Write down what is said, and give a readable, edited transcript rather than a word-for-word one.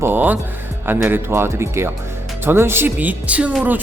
한번 안내를 도와드릴게요. 저는 12층으로.